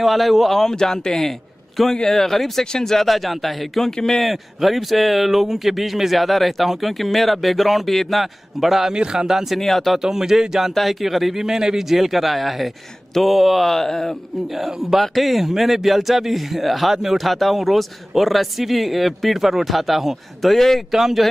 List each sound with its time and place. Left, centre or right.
0.0 s speech: centre
0.6 s speech: centre
3.1 s speech: centre
3.9 s speech: centre
4.2 s speech: centre
8.8 s a man's voice: centre
9.6 s speech: centre
9.9 s a man's voice: centre
10.7 s speech: centre
14.7 s a man's voice: centre
17.2 s speech: centre
20.5 s speech: centre
20.9 s a man's voice: centre